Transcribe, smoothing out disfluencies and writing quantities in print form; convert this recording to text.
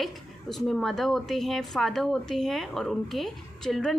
उसमें मदर होते हैं, फादर होते हैं और उनके चिल्ड्रन।